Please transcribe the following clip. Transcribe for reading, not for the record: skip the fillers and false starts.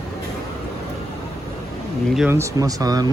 இங்கே வந்து சும்மா சாதாரணமாக.